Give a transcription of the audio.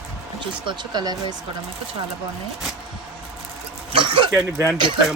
చూసుకోవచ్చు, colour wise కూడా మీకు చాలా బాగున్నాయి. మీకు ఇచ్చే అన్ని బ్రాండ్ చెప్తాగా.